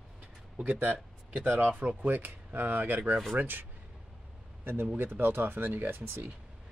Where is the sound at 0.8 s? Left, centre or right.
Right.